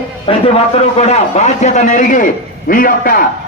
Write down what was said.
ప్రతి ఒక్కరూ కూడా బాధ్యత నెరిగి మీ యొక్క